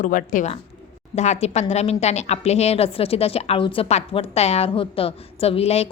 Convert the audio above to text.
मुरवत ठेवा. 10 ते 15 मिनिटांनी आपले हे रसरशीत असे आळूचं पातवड तयार होतं. चवीला हे.